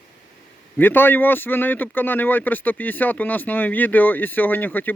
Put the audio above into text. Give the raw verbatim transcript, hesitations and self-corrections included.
Вітаю вас, ви на YouTube каналі Viper сто п'ятдесят. У нас нове відео, і сьогодні хотів